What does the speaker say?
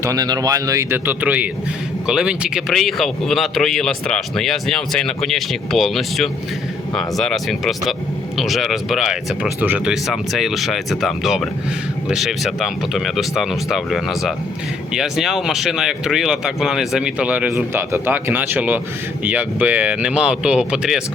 То ненормально йде, то троїть. Коли він тільки приїхав, вона троїла страшно. Я зняв цей наконечник повністю. А зараз він просто вже розбирається, просто вже той сам цей лишається там. Добре. Лишився там, потім я достану, вставлю назад. Я зняв, машина як троїла, так вона не замітила результату. Так, і почало, якби нема того потріску.